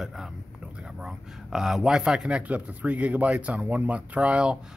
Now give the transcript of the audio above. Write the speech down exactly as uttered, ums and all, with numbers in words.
But um, don't think I'm wrong. Uh, Wi-Fi connected up to three gigabytes on a one-month trial.